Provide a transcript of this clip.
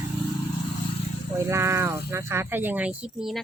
หวยลาวนะคะ ถ้ายังไงคลิปนี้นะ